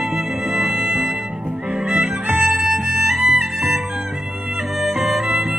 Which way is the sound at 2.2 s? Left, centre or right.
Right.